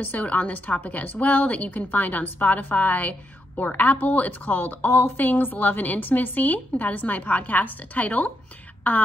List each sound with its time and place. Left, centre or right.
0.0 s a woman's voice: left